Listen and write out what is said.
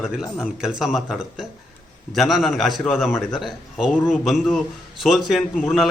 ನನ್ನ ಕೆಲಸ ಮಾತಾಡುತ್ತೆ. ಜನ ನನಗೆ ಆಶೀರ್ವಾದ ಮಾಡಿದ್ದಾರೆ. ಅವರು ಬಂದು ಸೋಲ್ಸಿ ಅಂತ ಮೂರ್ನಾಲ್ಕು.